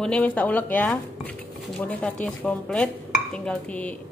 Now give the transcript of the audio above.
Ini wis tak ulek ya. Bumbunya tadi wis komplit, tinggal di.